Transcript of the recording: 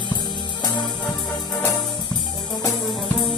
(no speech)